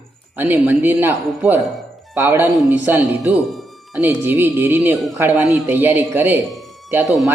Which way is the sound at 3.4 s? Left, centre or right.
Centre.